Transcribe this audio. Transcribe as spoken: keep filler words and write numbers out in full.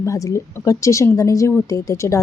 भाजले कच्चे शेंगदाणे जे होते त्याचे.